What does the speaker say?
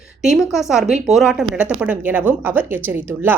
திமுக சார்பில் போராட்டம் நடத்தப்படும் எனவும் அவர் எச்சரித்துள்ளார்.